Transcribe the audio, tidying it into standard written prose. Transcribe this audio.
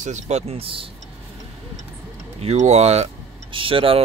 Buttons, you are shit out of